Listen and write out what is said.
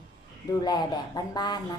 ดูแลแบบบ้านๆนะ